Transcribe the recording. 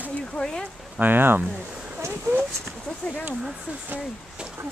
Are you recording it? I am. It's upside down. That's so scary.